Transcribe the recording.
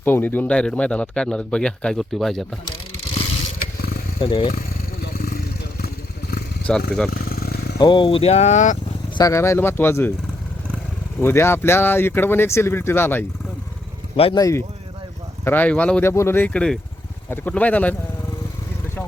पवनी देऊन डायरेक्ट मैदानात काढणार आहेत. बघ्या काय करतोय भाजी आता संध्याकाळी. चालते चालते. हो, उद्या सांगायला राहिलं महत्वाचं, उद्या आपल्या इकडं पण एक सेलिब्रिटी झाला आहे, माहीत नाही? रायवाला उद्या बोलवलं इकडं. आता कुठलं मैदान आहे?